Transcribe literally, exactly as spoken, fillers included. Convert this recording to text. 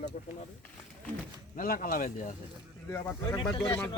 মেলা কালা বেঁধে আছে। আবার।